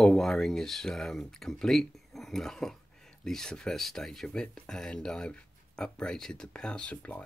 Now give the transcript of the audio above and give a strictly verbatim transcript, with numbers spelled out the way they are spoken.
Wiring is um, complete, well, at least the first stage of it, and I've uprated the power supply.